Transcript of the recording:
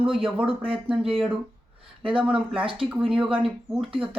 ఎవడు ప్రయత్నం చేయడు. లేదా మనం ప్లాస్టిక్ వినియోగాన్ని పూర్తిగా.